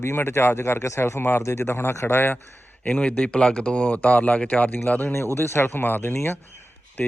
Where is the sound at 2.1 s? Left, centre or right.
Left.